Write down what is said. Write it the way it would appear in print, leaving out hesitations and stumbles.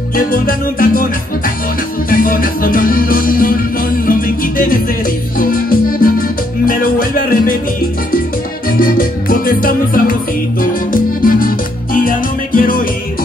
Le pondrán un taconazo, taconazo, taconazo. No, no, no, no, no me quiten ese disco. Me lo vuelve a repetir, porque está muy sabrosito y ya no me quiero ir.